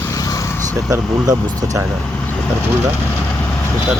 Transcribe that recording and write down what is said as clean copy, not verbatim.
সে তার ভুলটা বুঝতে চায় না, সে তার ভুলটা, সে তার।